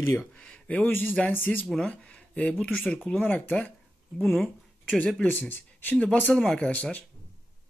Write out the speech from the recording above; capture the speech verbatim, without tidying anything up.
Ve o yüzden siz buna e, bu tuşları kullanarak da bunu çözebilirsiniz. Şimdi basalım arkadaşlar.